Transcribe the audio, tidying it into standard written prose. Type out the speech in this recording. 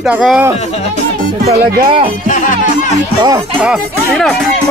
Ako. Talaga. Oh, sino?